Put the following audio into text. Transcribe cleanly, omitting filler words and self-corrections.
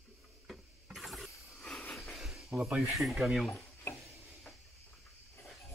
On va pencher le camion.